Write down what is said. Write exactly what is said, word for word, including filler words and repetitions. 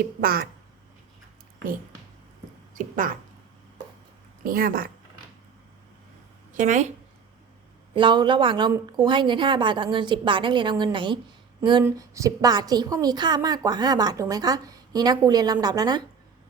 สิบ บาท นี่ สิบ บาท นี่ ห้า บาท ใช่ไหม เราระหว่างเราครูให้เงิน ห้า บาทกับเงิน สิบ บาท นักเรียนเอาเงินไหน เงิน สิบ บาทสิเพราะมีค่ามากกว่า ห้า บาทถูกไหมคะ นี่นะครูเรียนลำดับแล้วนะ